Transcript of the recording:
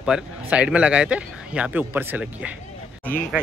पर साइड में लगाए थे, यहाँ पे ऊपर से लगी है। ये।